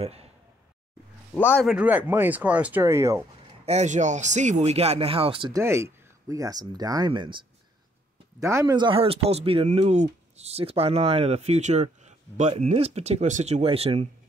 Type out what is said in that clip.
Live and direct, Moneyz Car Stereo. As y'all see what we got in the house today, we got some diamonds. Diamonds, I heard, is supposed to be the new 6x9 of the future, but in this particular situation,